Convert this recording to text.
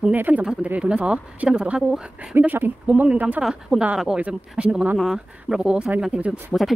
동네 편의점 5군데를 돌면서 시장 조사도 하고 window shopping 못 먹는 감 찾아본다라고 요즘 맛있는 거 뭐 나왔나 물어보고 사장님한테 요즘 뭐 잘.